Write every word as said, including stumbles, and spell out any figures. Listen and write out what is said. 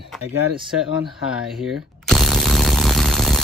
I got it set on high here.